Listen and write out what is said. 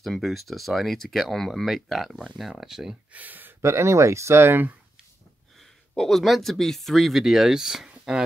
Booster, so I need to get on and make that right now, actually. But anyway, so what was meant to be 3 videos,